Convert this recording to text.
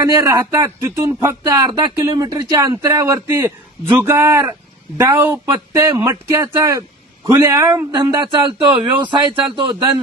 राहतात तिथून फक्त अर्धा किलोमीटरच्या अंतरावरती जुगार, डाव, पत्ते, मटक्याचा खुलेआम धंदा चालतो, व्यवसाय चालतो.